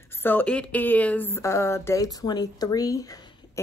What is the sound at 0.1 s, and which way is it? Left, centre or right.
Speech, centre.